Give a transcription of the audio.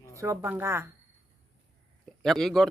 সব ভাঙ্গা। এই ঘর।